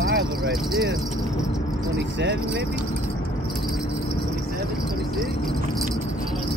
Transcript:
Five right there. 27 maybe? 27, 26?